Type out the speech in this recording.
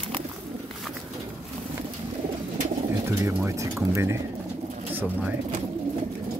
Ето вие моите комбини. Сонай.